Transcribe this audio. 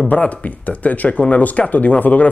Brad Pitt, cioè con lo scatto di una fotografia.